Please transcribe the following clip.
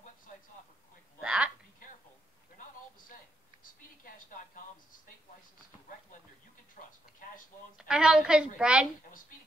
That. I thought because bread.